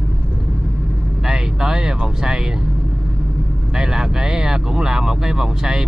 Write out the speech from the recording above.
Đây tới vòng xoay. Đây là cái cũng là một cái vòng xoay.